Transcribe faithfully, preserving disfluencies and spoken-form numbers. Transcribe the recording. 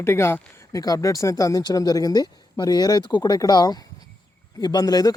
మీకు అప్డేట్స్ అయితే అందించడం జరిగింది. మరి ఏ రైతుకు కూడా ఇక్కడ ఇబ్బంది లేదు.